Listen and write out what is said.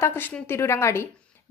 Radhakrishnan Tirurangadi.